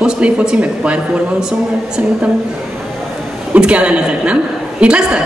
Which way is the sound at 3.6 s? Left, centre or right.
Centre.